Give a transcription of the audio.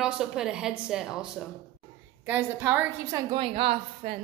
Also put a headset also. Guys, the power keeps on going off and